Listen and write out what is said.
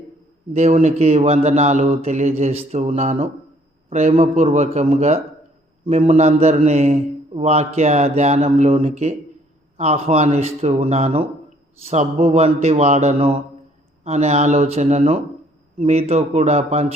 దేవునికి వందనాలు తెలియజేస్తూ ఉన్నాను. ప్రేమపూర్వకంగా మిమ్మల్ని అందరినీ వాక్య ధ్యానంలోనికి ఆహ్వానిస్తూ ఉన్నాను. సబ్బు వంటి వాడను అనే ఆలోచనను మీతో కూడా.